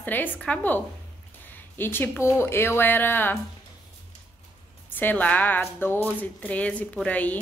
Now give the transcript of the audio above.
3, acabou. E tipo, eu era, sei lá, 12, 13 por aí.